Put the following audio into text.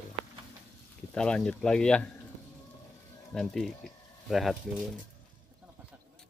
Kita lanjut lagi ya. Nanti rehat dulu nih.